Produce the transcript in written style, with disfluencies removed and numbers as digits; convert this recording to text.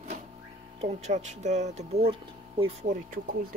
Don't touch the board, wait for it to cool.